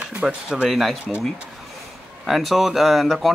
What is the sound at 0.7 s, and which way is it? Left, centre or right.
Speech, centre.